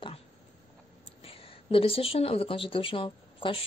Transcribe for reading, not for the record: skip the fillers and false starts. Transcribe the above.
The decision of the constitutional question.